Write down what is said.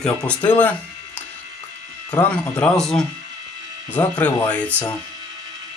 Опустили, кран одразу закривається.